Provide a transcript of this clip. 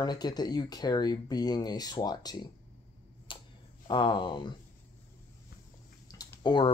Tourniquet that you carry being a SWAT-T. Or a